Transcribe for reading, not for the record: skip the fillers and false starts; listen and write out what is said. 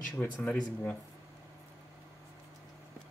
На резьбу.